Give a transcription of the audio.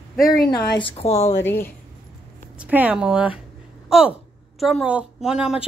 Very nice quality. It's Pamela. Oh, drum roll. Wonder how much